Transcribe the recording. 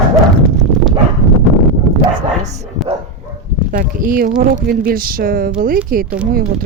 Зараз. Так, і горох він більш великий, тому його